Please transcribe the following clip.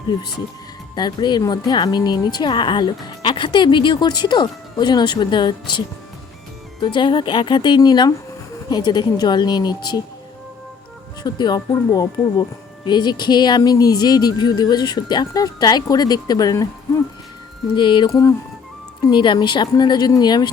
Crispy. তারপরে এর মধ্যে আমি নিয়ে নিচ্ছি আলু। এক হাতে ভিডিও করছি তো ওই জন্য অসুবিধা হচ্ছে, তো যাই হোক এক হাতেই নিলাম। এই যে দেখেন জল নিয়ে নিচ্ছি। সত্যি অপূর্ব অপূর্ব। এই যে খেয়ে আমি নিজেই রিভিউ দেবো যে সত্যি আপনারা ট্রাই করে দেখতে পারেন, যে এরকম নিরামিষ, আপনারা যদি নিরামিষ।